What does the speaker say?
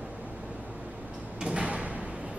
(no speech)